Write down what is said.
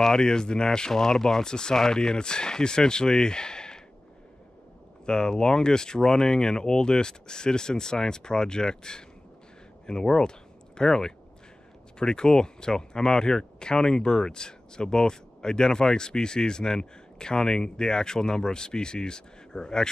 Body is the National Audubon Society, and it's essentially the longest running and oldest citizen science project in the world, apparently. It's pretty cool. So I'm out here counting birds. So both identifying species and then counting the actual number of species or actual